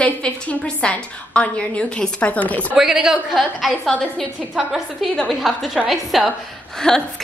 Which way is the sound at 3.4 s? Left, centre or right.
Centre.